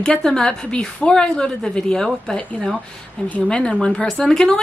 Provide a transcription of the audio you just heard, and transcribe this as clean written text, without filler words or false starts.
Get them up before I loaded the video, but you know, I'm human and one person can only